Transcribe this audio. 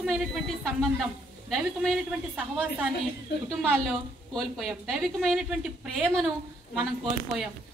దైవికమైనటువంటి సంబంధం, దైవికమైనటువంటి సహవాసాన్ని కుటుంబాల్లో కోల్పోయాం. దైవికమైనటువంటి ప్రేమను మనం కోల్పోయాం.